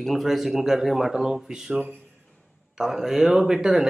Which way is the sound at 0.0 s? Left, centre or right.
Centre.